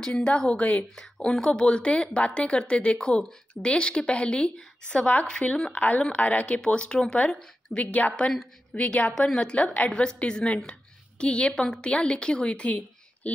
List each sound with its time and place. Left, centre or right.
0.0 s a woman's voice: centre
0.9 s a woman's voice: centre
5.8 s a woman's voice: left
6.6 s a woman's voice: centre